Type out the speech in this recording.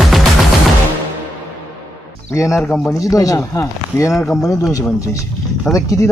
VNR कंपनीची 200. VNR company 285. आता किती?